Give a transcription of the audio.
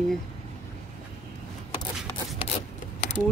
है।